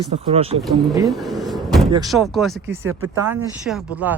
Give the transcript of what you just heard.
Дійсно хороший автомобіль. Якщо в когось якісь є питання ще, будь ласка.